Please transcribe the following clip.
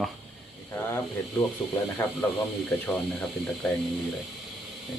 นี่ครับเห็ดลวกสุกแล้วนะครับ เราก็มีกระชอนนะครับ เป็นตะแกรงอย่างดีเลย